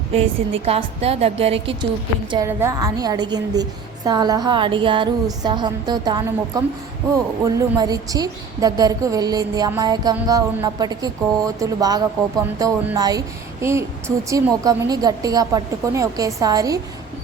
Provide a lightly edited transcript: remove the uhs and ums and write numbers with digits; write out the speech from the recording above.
వేసింది. కాస్త దగ్గరికి చూపించగలరా? అని అడిగింది. సలహా అడిగారు ఉత్సాహంతో తను ముఖం ఒళ్ళుమరిచి దగ్గరకు వెళ్ళింది. అమాయకంగా ఉన్నప్పటికీ కోతులు బాగా కోపంతో ఉన్నాయి. సూచి ముఖంని గట్టిగా పట్టుకుని ఒకేసారి.